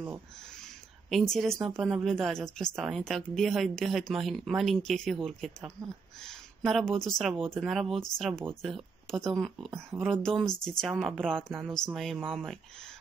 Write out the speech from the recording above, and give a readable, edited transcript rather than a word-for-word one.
Интересно понаблюдать. Вот представь, они так бегают, бегают, маленькие фигурки там. На работу с работы, на работу с работы. Потом в роддом с детям обратно, ну, с моей мамой.